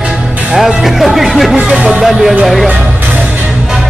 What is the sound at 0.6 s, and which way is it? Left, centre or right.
Speech, centre.